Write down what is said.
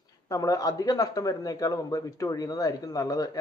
നമ്മൾ അധികം നഷ്ടം വരുന്നേക്കാൾ മുമ്പ് വിറ്റൊഴിയുന്നതായിരിക്കും നല്ലത്.